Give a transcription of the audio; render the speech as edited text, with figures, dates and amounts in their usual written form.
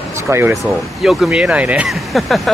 近寄れそう。よく見えないね。